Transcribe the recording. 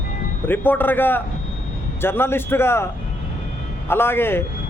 రిపోర్టర్గా, జర్నలిస్టుగా, అలాగే.